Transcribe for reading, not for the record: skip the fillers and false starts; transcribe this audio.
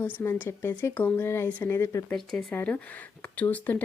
కోసం అని చెప్పేసి గోంగూర రైస్ అనేది ప్రిపేర్ చేశారు. చూస్తుంటే.